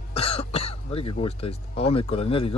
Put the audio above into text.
Oligi 16, hommikul oli 40.